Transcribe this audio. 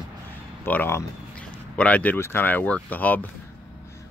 But what I did was kind of I worked the hub.